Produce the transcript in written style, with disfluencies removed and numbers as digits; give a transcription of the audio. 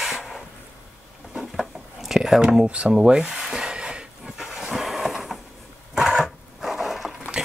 Okay, I'll move some away.